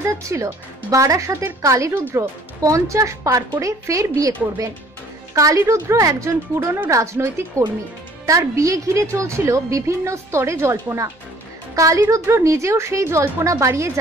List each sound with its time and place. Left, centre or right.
0.0 s a woman's voice: right
12.0 s a woman's voice: right